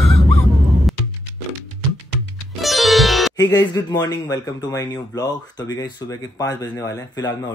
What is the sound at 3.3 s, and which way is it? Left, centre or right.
Speech, centre.